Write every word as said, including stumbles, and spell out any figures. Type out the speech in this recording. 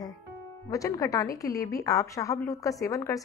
है। वजन घटाने के लिए भी आप शाहबलूत का सेवन कर।